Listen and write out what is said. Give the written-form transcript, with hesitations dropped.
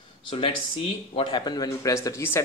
So let's see what happened when we press the reset.